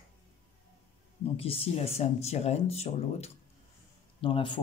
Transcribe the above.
Donc ici, là, c'est un petit renne sur l'autre, dans la forêt.